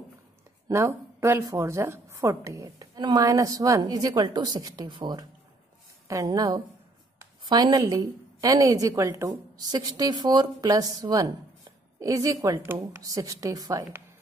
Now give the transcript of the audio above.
Now 12 4 is 48 and minus 1 is equal to 64. And now finally n is equal to 64 plus 1 is equal to 65.